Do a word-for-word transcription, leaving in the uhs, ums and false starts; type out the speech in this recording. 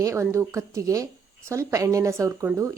ಒಂದು ಕತ್ತಿಗೆ ಸ್ವಲ್ಪ ಎಣ್ಣೆನ ಸವರ್ಕೊಂಡು.